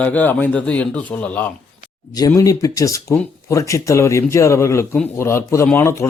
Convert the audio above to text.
அமைந்தது என்று சொல்லலாம். ஜெமினி பிக்சர்ஸ்க்கும் புரட்சித் தலைவர் எம்ஜிஆர் அவர்களுக்கும் ஒரு அற்புதமான